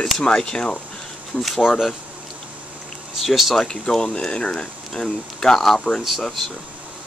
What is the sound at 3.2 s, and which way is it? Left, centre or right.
Speech, centre.